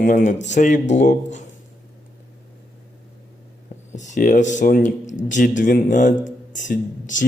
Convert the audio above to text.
У мене цей блок Seasonic G12.